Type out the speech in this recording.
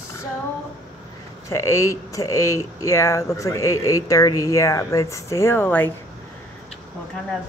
So to 8 to 8, yeah, it looks like 8:30, yeah, but still, like, What kind of?